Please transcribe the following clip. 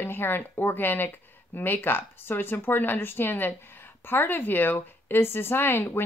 inherent organic makeup. So it's important to understand that part of you is designed